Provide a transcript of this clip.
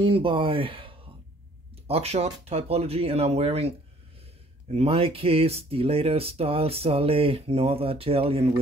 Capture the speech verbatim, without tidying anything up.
By Oxshott typology, and I'm wearing, in my case, the later style Sallet North Italian.